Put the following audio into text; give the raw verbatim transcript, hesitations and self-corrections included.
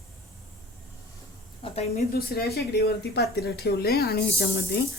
आता मी दुसऱ्या शेगडीवरती पातेलं ठेवले आणि ह्याच्यामध्ये.